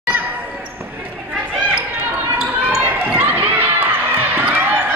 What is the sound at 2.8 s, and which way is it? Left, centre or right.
Basketball bounce, right.